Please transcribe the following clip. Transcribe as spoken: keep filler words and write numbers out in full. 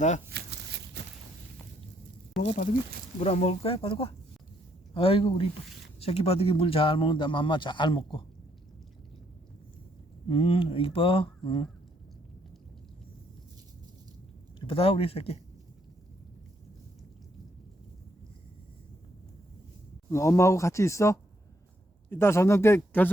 나 먹어, 바둑이? 물 안 먹을 거야, 바둑아? 아이고, 우리 새끼 바둑이 물 잘 먹는다. 맘마 잘 먹고. 음, 이뻐. 응. 이쁘다, 우리 새끼. 엄마하고 같이 있어. 이따 저녁 때 결석.